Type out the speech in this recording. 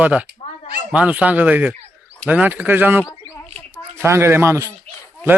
आता माणूस सांगत आहे इथे. लय नाटकं काय जाणू सांगायला माणूस लय.